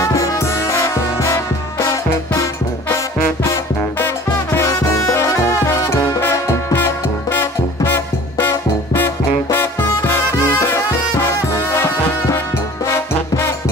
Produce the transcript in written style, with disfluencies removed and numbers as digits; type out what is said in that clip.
(no speech)